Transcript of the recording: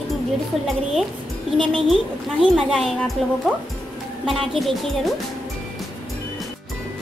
Beautiful लग रही है, पीने में ही उतना ही मज़ा आएगा आप लोगों को। बना के देखिए ज़रूर।